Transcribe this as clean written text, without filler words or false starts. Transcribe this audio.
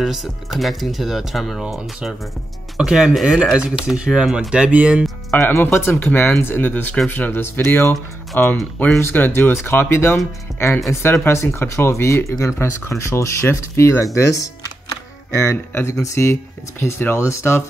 Just connecting to the terminal on the server. Okay, I'm in. As you can see here, I'm on Debian. Alright, I'm gonna put some commands in the description of this video. What you're just gonna do is copy them, and instead of pressing Ctrl V, you're gonna press Ctrl Shift V like this. And as you can see, it's pasted all this stuff.